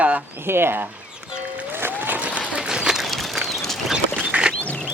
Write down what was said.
એ.